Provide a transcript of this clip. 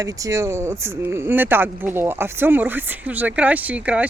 Навіть це не так було, а в цьому році вже краще і краще.